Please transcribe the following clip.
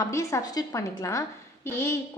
அப்படியே சப்ஸ்டியூட் பண்ணிக்கலாம். ஏ.